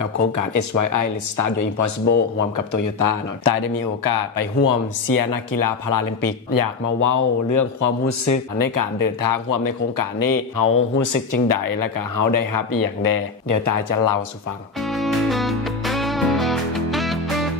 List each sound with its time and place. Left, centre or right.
0.4 s speech: left
2.0 s speech: left
2.5 s speech: left
4.6 s speech: left
14.8 s music: centre